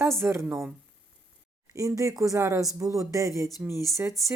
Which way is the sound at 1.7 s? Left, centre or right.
Right.